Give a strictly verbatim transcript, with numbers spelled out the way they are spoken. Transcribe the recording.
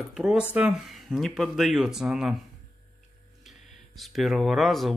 Просто не поддается она с первого раза.